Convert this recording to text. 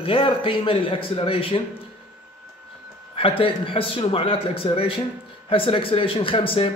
غير قيمة لل acceleration حتى نحس شنو معنات ال acceleration. هسه ال acceleration 5.